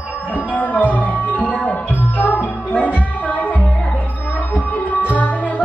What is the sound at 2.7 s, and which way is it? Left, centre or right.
Music, left.